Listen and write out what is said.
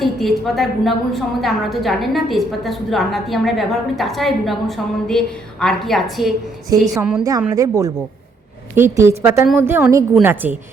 এই তেজপাতার গুণাগুণ সম্বন্ধে আমরা তো জানেন না, তেজপাতা শুধু রান্নাতেই আমরা ব্যবহার করি, তাছাড়া এই গুণাগুণ সম্বন্ধে আর কি আছে সেই সম্বন্ধে আপনাদের বলবো। এই তেজপাতার মধ্যে অনেক গুণ আছে।